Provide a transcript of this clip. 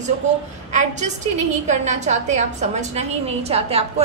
चीज़ों को एडजस्ट ही नहीं करना चाहते, आप समझना ही नहीं चाहते, आपको।